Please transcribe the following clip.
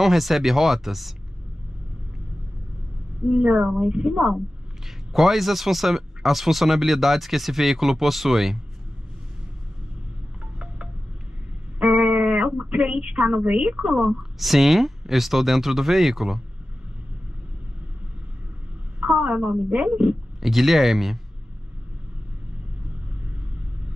Recebe rotas? Não, esse não. Quais as funcionalidades que esse veículo possui? O cliente está no veículo? Sim, eu estou dentro do veículo. Qual é o nome dele? Guilherme.